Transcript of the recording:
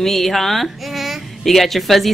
Me, huh? Mm-hmm. You got your fuzzy